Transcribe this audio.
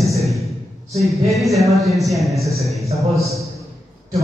Necessary. So if there is emergency and necessary, suppose.